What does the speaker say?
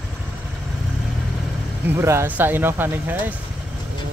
Berasa Innova nih guys.